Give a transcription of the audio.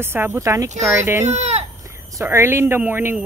Sa Botanic Garden. So early in the morning.